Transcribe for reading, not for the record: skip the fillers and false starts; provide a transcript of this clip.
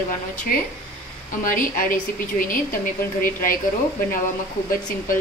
કરવાનો છે. અમારી આ રેસીપી જોઈને તમે પણ ઘરે ટ્રાય કરો, બનાવવામાં ખૂબ જ સિમ્પલ.